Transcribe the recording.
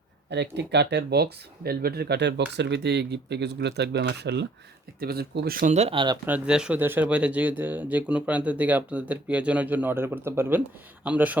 আর একটি কাঠের বক্স, ভেলভেটের কাঠের বক্সের ভিতরে এই গিফট প্যাকেজগুলো থাকবে মাশাআল্লাহ। দেখতে পাচ্ছেন খুবই সুন্দর। আর আপনার দেশ ও দেশের বাইরে যে যে কোনো প্রান্তের দিকে আপনাদের প্রিয়জনের জন্য অর্ডার করতে পারবেন। আমরা।